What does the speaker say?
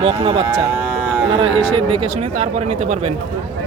বকনা বাচ্চা। আপনারা এসে দেখে শুনে তারপরে নিতে পারবেন।